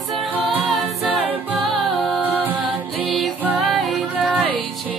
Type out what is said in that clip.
Hazar hazar ba li fai dai.